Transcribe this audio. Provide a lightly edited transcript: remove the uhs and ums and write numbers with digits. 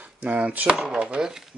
Trzyżyłowy.